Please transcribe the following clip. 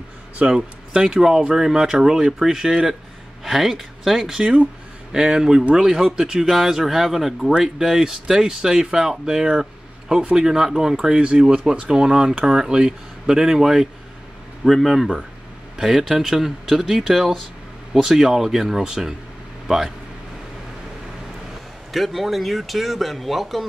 So thank you all very much. I really appreciate it. Hank thanks you. And we really hope that you guys are having a great day. Stay safe out there. Hopefully you're not going crazy with what's going on currently. But anyway, remember, pay attention to the details. We'll see y'all again real soon. Bye. Good morning, YouTube, and welcome.